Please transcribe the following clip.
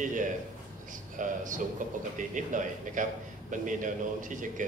ที่จะ สูงกว่าปกตินิดหน่อยนะครับ มันมีแนวโน้มที่จะเกิด